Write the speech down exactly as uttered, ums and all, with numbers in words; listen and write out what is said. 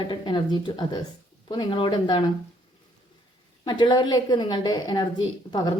Energy to others. അപ്പോൾ നിങ്ങളോട് എന്താണ്? മറ്റുള്ളവരിലേക്ക് നിങ്ങളുടെ എനർജി പകർന്നു.